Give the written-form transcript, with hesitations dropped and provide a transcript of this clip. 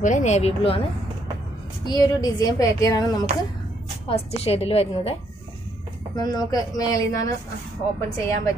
അതുപോലെ navy blue ആണ്. ഈ ഒരു ഡിസൈൻ പാറ്റേൺ ആണ് നമുക്ക് ഫസ്റ്റ് ഷെയ്ഡിൽ വരുന്നത്. നമുക്ക് മേളിൽ നിന്നാണ് ഓപ്പൺ ചെയ്യാൻ പറ്റുക.